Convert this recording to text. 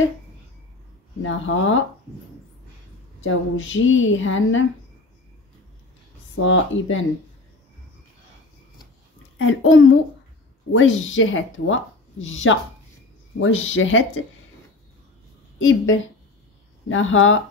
ابنها توجيها صائبا. الأم وجهت ابنها.